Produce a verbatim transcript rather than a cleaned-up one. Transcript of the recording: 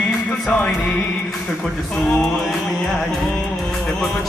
ก็ซอยนี้เธอคนจะสวยไม่ยายีแต่คน